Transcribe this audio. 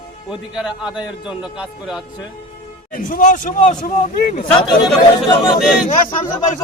অধিকার আদায়ের জন্য কাজ করে আসছে। শুভ শুভ শুভ দিন।